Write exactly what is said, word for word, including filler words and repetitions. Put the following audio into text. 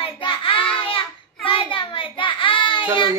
मजा आया, बड़ा मजा आया। चलो।